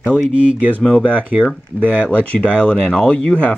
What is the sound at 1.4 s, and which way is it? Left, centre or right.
Speech, centre.